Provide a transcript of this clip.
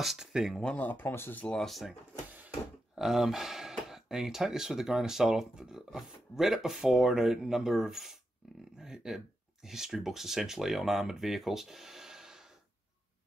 Thing, I promise this is the last thing. And you take this with a grain of salt. I've read it before in a number of history books, essentially, on armoured vehicles.